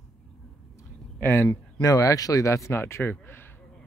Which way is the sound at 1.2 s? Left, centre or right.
Left.